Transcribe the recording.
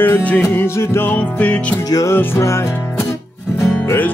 Of jeans that don't fit you just right. There's